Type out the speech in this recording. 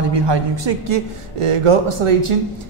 Bir hayli yüksek ki Galatasaray için.